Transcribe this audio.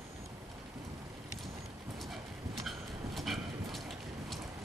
(no speech)